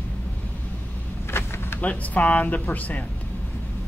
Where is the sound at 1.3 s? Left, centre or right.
Left.